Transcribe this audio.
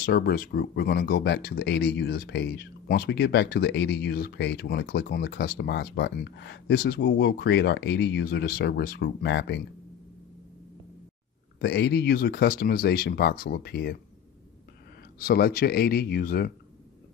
Cerberus group, we're going to go back to the ADUsers page. Once we get back to the ADUsers page, we're going to click on the Customize button. This is where we'll create our ADUser to Cerberus group mapping. The ADUser customization box will appear. Select your AD user.